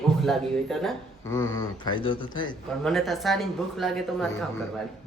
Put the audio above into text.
ભૂખ લાગી હોય તો ના. હમ હમ ફાયદો તો થાય. પણ મને તો સારી ભૂખ લાગે તો મારે કામ કરવાની.